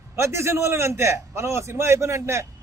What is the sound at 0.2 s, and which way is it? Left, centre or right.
A man's voice, right.